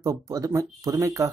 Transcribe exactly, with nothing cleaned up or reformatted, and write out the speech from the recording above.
புதுமை புதுமைக்காக.